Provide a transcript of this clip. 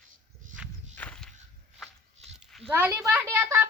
झाली भांडी आता.